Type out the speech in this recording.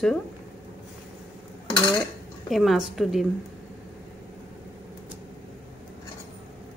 লৈ এই মাছটো দিম।